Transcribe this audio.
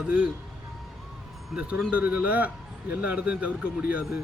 இந்த சுரண்டர்களை எல்லா இடத்தையும் தவிர்க்க முடியாது.